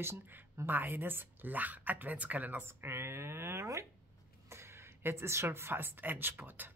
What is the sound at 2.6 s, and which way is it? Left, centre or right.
A woman's voice, right.